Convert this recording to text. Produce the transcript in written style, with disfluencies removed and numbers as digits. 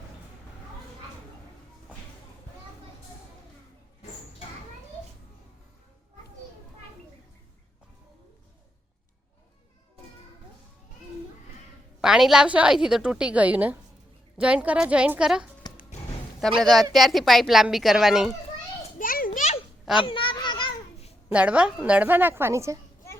પાણી લાવશો અહીંથી તો તૂટી ગયું ને. જોઈન્ટ કરો, જોઈન્ટ કરો. તમને તો અત્યારથી પાઇપ લાંબી કરવાની. હા. નળમાં નાખવાની છે.